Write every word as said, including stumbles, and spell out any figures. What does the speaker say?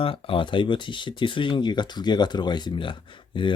아, diversity 수신기가 두 개가 들어가 있습니다.